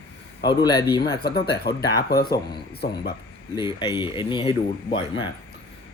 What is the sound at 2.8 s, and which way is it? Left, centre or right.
Speech, left.